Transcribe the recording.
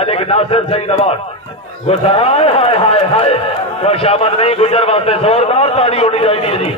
ملک ناصر سعید اعوان۔ ہائے، ہائے، ہائے، ہائے۔ خوش آمد نہیں، گجر واسطے زوردار تاڑی ہونی چاہیے جی۔